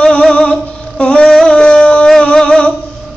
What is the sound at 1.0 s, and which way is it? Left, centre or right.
Speech, left.